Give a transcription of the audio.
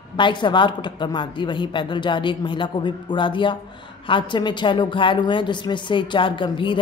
Bike सवार को टक्कर मार दी। वहीं पैदल जा रही एक महिला को भी उड़ा दिया। हादसे में 6 लोग घायल हुए हैं, जिसमें से 4 गंभीर।